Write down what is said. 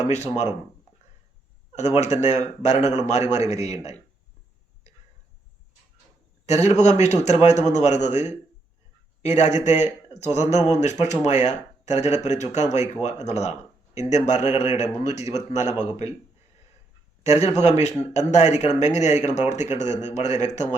കമ്മീഷണർമാരും അതുപോലെ തന്നെ ഭരണങ്ങളും മാറി മാറി വരികയുണ്ടായി. തെരഞ്ഞെടുപ്പ് കമ്മീഷൻ ഉത്തരവാദിത്തമെന്ന് പറയുന്നത് ഈ രാജ്യത്തെ സ്വതന്ത്രവും നിഷ്പക്ഷവുമായ തെരഞ്ഞെടുപ്പിന് ചുക്കാൻ വഹിക്കുക എന്നുള്ളതാണ്. ഇന്ത്യൻ ഭരണഘടനയുടെ 324-ാം വകുപ്പിൽ തെരഞ്ഞെടുപ്പ് കമ്മീഷൻ എന്തായിരിക്കണം, എങ്ങനെയായിരിക്കണം പ്രവർത്തിക്കേണ്ടതെന്ന് വളരെ വ്യക്തമായി.